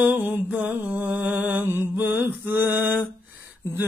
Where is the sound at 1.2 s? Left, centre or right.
Right.